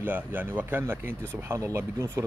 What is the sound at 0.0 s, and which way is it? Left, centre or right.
Speech, right.